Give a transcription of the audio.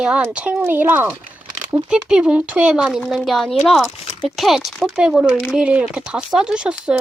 챙리랑 OPP 봉투에만 있는 게 아니라 이렇게 지퍼백으로 일일이 이렇게 다 싸주셨어요.